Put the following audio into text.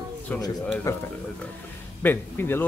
Sono io, esatto, Perfetto. Esatto. Bene, quindi allora.